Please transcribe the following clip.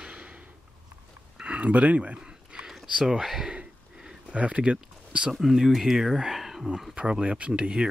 But anyway, so I have to get something new here, well, probably up into here.